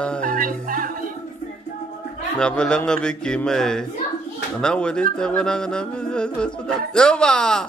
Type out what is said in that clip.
Na belanga biki me. Na wele te wana na. Yoba.